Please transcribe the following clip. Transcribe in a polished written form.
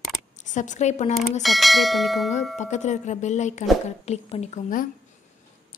Subscribe பண்ணாதவங்க subscribe பண்ணிக்கோங்க. பக்கத்தில் இருக்கிற பெல் ஐக்கானை கிளிக் பண்ணிக்கோங்க.